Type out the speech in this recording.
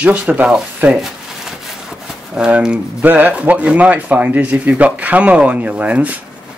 Just about fit. But what you might find is if you've got camo on your lens,